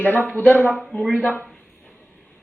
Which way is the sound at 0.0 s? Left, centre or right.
Left.